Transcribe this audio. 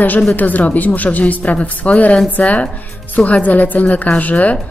Żeby to zrobić, muszę wziąć sprawę w swoje ręce, słuchać zaleceń lekarzy.